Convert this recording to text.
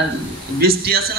বৃষ্টি আছে না?